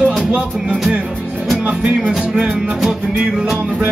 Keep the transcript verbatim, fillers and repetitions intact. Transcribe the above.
I welcome them in with my famous grin. I put the needle on the